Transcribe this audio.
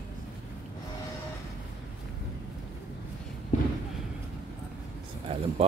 Island.